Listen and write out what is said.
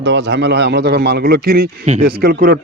দেওয়া ঝামেলা হয়। আমরা যখন মালগুলো কিনি স্কেল করে।